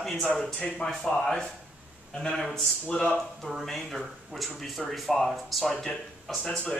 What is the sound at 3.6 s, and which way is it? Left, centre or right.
A man's voice, centre.